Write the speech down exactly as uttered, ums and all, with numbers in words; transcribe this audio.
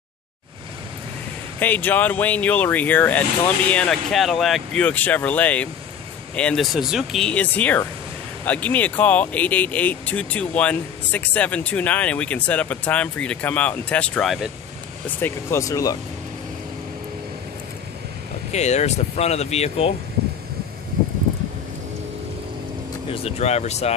Hey, John Wayne Ulery here at Columbiana Cadillac Buick Chevrolet, and the Suzuki is here. Uh, give me a call, eight eight eight, two two one, six seven two nine, and we can set up a time for you to come out and test drive it. Let's take a closer look. Okay, there's the front of the vehicle. Here's the driver's side.